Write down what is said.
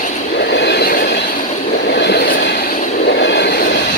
(no speech)